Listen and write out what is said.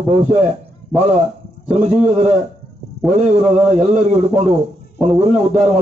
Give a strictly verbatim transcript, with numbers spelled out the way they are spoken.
ಬಹುಶಃ ಬಹಳ ಶ್ರಮಜೀವಿ ಅದರ, ಒಳ್ಳೆಯವರು ಅದರ, ಎಲ್ಲರಿಗೂ ಹಿಡ್ಕೊಂಡು ಒಂದು ಊರಿನ ಉದ್ಧಾರ.